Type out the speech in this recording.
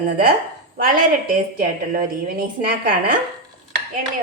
വളരെ ടേസ്റ്റി ആയിട്ടുള്ള ഒരു ഈവനിങ് സ്നാക്കാണ്. എണ്ണ.